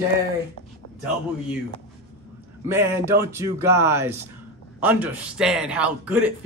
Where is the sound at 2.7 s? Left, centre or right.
Centre.